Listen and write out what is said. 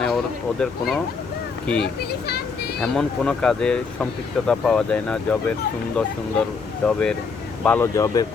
ওদের কোনো কি এমন কোনো কাজে সম্পৃক্ততা পাওয়া যায় না। জবের সুন্দর সুন্দর জবের ভালো জবের।